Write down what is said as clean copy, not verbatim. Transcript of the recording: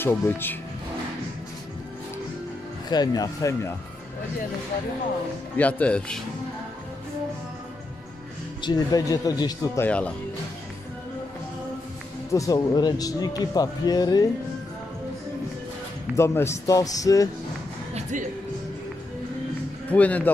Muszą być. Chemia, chemia. Ja też. Czyli będzie to gdzieś tutaj, Ala. Tu są ręczniki, papiery, domestosy, płyny do